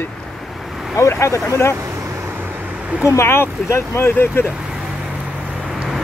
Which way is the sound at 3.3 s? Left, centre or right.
Left.